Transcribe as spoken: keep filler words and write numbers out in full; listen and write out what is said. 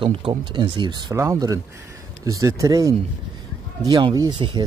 Komt in Zeeuws-Vlaanderen. Dus de trein die aanwezig is.